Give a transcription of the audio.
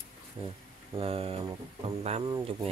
Là 180.000.